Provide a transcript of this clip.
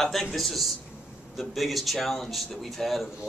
I think this is the biggest challenge that we've had over the